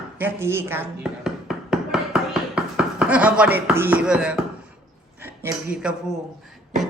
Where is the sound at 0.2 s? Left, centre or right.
Centre.